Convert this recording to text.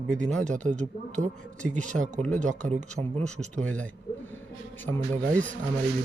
ব্যাধি নয়, যথাযথ চিকিৎসা করলে যক্ষ্মা রোগী সম্পূর্ণ সুস্থ হয়ে যায়। সম্মানিত গাইস, আমার এই।